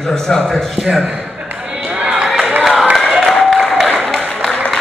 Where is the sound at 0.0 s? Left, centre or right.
Centre.